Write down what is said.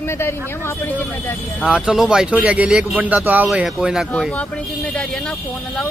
जिम्मेदारी नहीं है, वो अपनी जिम्मेदारी है। हाँ चलो भाई, छोरिया के लिए एक बंदा तो आवे है कोई ना कोई। हाँ, वो अपनी जिम्मेदारी है ना, फोन लाओ।